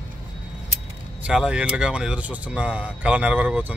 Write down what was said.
చాలా ఏళ్లుగా మనం ఎదురు చూస్తున్న కళ నెరవేరబోతుంది.